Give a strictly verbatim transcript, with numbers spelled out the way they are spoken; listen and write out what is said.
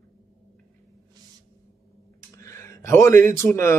Yabo leli thuna.